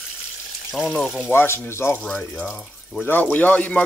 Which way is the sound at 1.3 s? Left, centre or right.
Left.